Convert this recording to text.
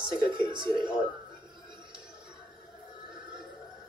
色嘅騎士離開。